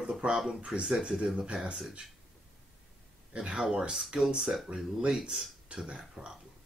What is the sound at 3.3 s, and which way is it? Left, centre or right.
Speech, centre.